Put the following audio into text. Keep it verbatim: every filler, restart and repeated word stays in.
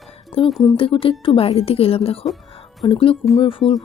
তো আমি ঘুম থেকে উঠে একটু বাইরের দিকে এলাম, দেখো অনেকগুলো কুমড়োর ফুল।